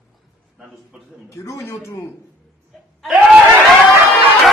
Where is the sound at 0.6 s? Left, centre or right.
Centre.